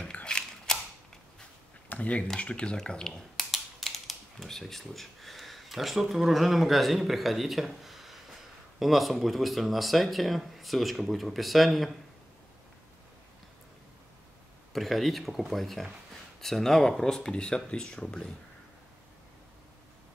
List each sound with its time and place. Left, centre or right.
0.0 s a sound: left
0.7 s mechanisms: centre
1.9 s speech: left
2.8 s speech: centre
14.7 s speech: centre